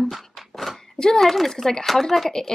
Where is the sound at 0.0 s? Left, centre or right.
Centre.